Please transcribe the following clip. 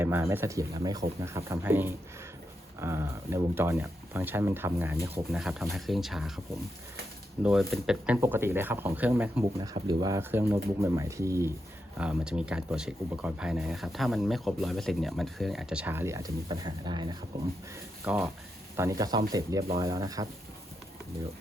มาไม่เสถียรและไม่ครบนะครับทำให้ ในวงจรเนี่ยฟังก์ชันมันทำงานไม่ครบนะครับทำให้เครื่องช้าครับผม โดยเป็นปกติเลยครับของเครื่อง MacBook นะครับหรือว่าเครื่องโน้ตบุ๊กใหม่ๆที่มันจะมีการตรวจเช็คอุปกรณ์ภายในนะครับ ถ้ามันไม่ครบ 100%เนี่ยมันเครื่องอาจจะช้าหรืออาจจะมีปัญหาได้นะครับผมก็ตอนนี้ก็ซ่อมเสร็จเรียบร้อยแล้วนะครับ เดี๋ยว